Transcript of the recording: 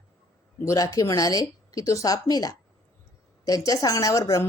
गुराखी म्हणाले की तो साप मेला. त्यांच्या सांगण्यावर.